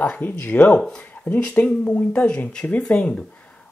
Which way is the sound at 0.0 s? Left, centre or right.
Left.